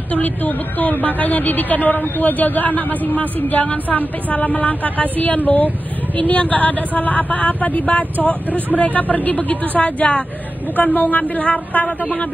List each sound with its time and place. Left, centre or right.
0.1 s a woman's voice: left